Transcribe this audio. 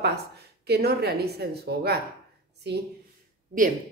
Paz que no realiza en su hogar, ¿sí? Bien.